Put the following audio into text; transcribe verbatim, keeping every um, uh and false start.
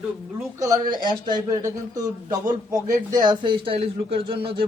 Blue কালারের ash টাইপের, এটা কিন্তু ডবল পকেট দেওয়া আছে স্টাইলিশ লুকের জন্য যে।